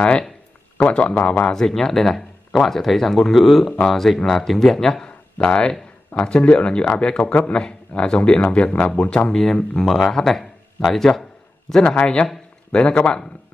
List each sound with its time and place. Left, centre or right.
0.7 s speech: left
1.4 s speech: centre
5.4 s speech: left; by 11.1 s centre
11.7 s speech: left